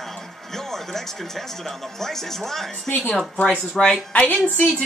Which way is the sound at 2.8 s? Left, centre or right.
Left.